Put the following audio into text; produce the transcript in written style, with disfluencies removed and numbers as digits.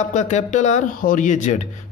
आपका capital R और ये जेड।